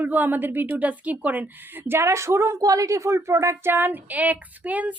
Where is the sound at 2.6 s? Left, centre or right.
Right.